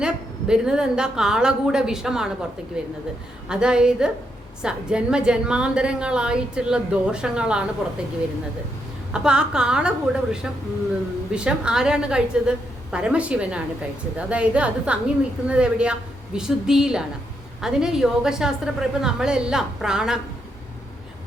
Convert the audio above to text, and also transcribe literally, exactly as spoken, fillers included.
വരുന്നത് എന്താ? കാളകൂട വിഷമാണ് പുറത്തേക്ക് വരുന്നത്. അതായത് ജന്മജന്മാന്തരങ്ങളായിട്ടുള്ള ദോഷങ്ങളാണ് പുറത്തേക്ക് വരുന്നത്. അപ്പോൾ ആ കാളകൂട വൃഷം വിഷം ആരാണ് കഴിച്ചത്? പരമശിവനാണ് കഴിച്ചത്. അതായത് അത് തങ്ങി നിൽക്കുന്നത് എവിടെയാ? വിശുദ്ധിയിലാണ്. അതിന് യോഗശാസ്ത്ര, ഇപ്പം നമ്മളെല്ലാം പ്രാണം.